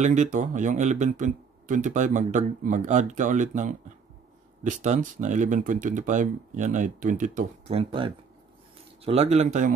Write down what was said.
Galing dito, yung 11.25, mag-add ka ulit ng distance na 11.25, yan ay 22.5. So lagi lang tayo.